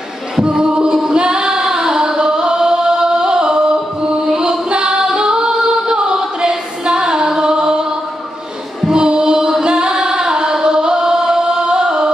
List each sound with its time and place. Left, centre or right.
0.4 s singing: right
8.8 s choir: right